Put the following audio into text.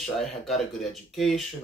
I had got a good education.